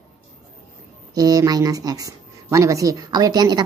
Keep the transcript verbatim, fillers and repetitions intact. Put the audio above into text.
A minus x भनेपछि अब यो ten यता।